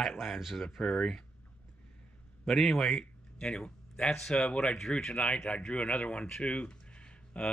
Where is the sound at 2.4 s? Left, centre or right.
Centre.